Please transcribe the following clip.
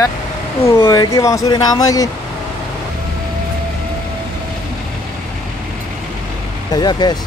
Wih, iki wong Suriname iki. Ya guys.